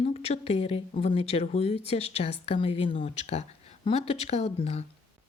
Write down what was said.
Чотири, вони чергуються з частками віночка. Маточка одна.